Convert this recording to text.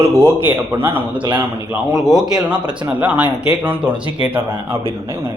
உங்களுக்கு ஓகே அப்படின்னா நம்ம வந்து கல்யாணம் பண்ணிக்கலாம், உங்களுக்கு ஓகே இல்லைன்னா பிரச்சனை இல்லை, ஆனால் எனக்கு கேட்கணும்னு தோணுச்சு கேட்டுறேன் அப்படின்னு இவங்க.